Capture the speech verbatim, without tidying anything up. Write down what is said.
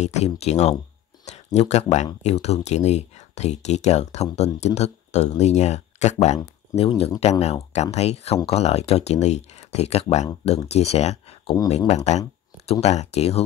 Thêm chuyện ồn. Nếu các bạn yêu thương chị Ni thì chỉ chờ thông tin chính thức từ Ni nha. Các bạn nếu những trang nào cảm thấy không có lợi cho chị Ni thì các bạn đừng chia sẻ, cũng miễn bàn tán. Chúng ta chỉ hướng.